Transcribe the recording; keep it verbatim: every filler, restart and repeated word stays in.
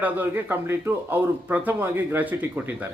ಆದವರಿಗೆ complete ಅವರು ಪ್ರಥಮವಾಗಿ gratuity ಕೊಟ್ಟಿದ್ದಾರೆ.